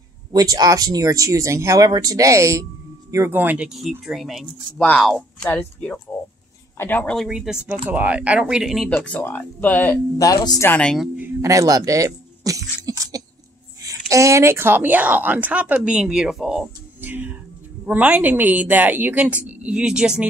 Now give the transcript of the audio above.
which option you are choosing. However, today, you're going to keep dreaming. Wow, that is beautiful. I don't really read this book a lot. I don't read any books a lot, but that was stunning, and I loved it. And it caught me out on top of being beautiful, reminding me that you just need